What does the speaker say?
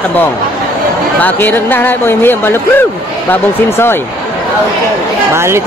ដំបងបាទគេរឹងណាស់ហើយបងហៀមបាទលោកគ្រូបាទបងស៊ីមសយបាទ។